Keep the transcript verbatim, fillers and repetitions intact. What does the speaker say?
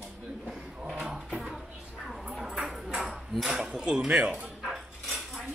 やっぱここうめえよ。